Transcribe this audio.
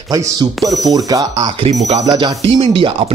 भाई super four का आखिरी मुकाबला जहां टीम इंडिया अपने।